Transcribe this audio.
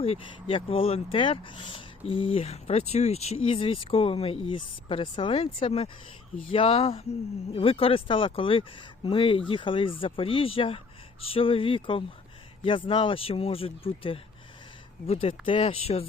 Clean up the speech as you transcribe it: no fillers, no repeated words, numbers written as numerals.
Як волонтер і працюючи і з військовими, і з переселенцями, я використала, коли ми їхали з Запоріжжя з чоловіком. Я знала, що можуть бути те, що